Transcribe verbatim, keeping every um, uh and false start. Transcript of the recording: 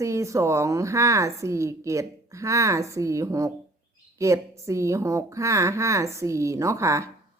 สี่สองห้าสี่เจ็ดห้าสี่หก เจ็ดสี่หกห้าห้าสี่เนาะค่ะ